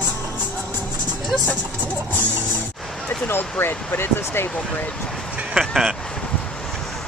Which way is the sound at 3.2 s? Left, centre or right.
Left.